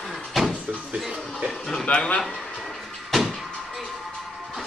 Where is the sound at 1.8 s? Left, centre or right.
Left.